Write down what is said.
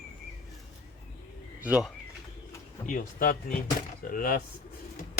So. I ostatni, the last.